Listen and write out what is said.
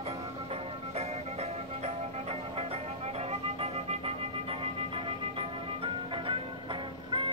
(no speech)